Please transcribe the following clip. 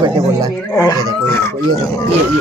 Birthday बोल रहा है। ये देखो ये देखो ये देखो ये।